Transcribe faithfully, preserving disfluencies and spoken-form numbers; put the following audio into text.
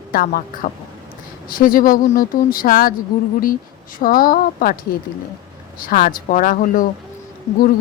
তামাক খাবো। সেজবাবু নতুন সাজ গুড়গুড়ি সব পাঠিয়ে দিলে। সাজ পরা হলো। গুড়।